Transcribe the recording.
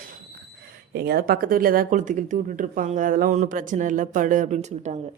எங்கேயாவது பக்கத்து வீட்டில் ஏதாவது கொளுத்தி கிளுத்தி விட்டுட்டு இருப்பாங்க, அதெல்லாம் ஒன்றும் பிரச்சனை இல்லை, படு அப்படின்னு சொல்லிட்டாங்க.